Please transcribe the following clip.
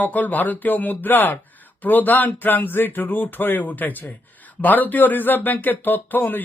নকল ভারতীয় মুদ্রার প্রধান ট্রানজিট রুট হয়ে উঠেছে। ভারতীয় রিজার্ভ ব্যাংকের তথ্য অনুযায়ী।